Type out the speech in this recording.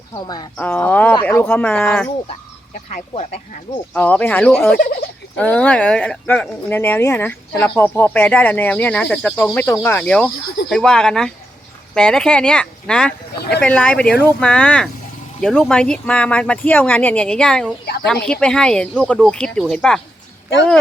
เขามา อ๋อไปเอาลูกเขามา จะเอาลูกอ่ะ จะขายขวดอะไปหาลูก อ๋อไปหาลูกเออเออเออก็แนวเนี้ยนะแต่เราพอแปลได้แล้วแนวเนี้ยนะแต่จะตรงไม่ตรงก็เดี๋ยวไปว่ากันนะแปลได้แค่เนี้ยนะไม่เป็นไรไปเดี๋ยวลูกมา เดี๋ยวลูกมาเที่ยวงานเนี่ยย่าทำคลิปไปให้ลูกก็ดูคลิปอยู่เห็นป่ะเออ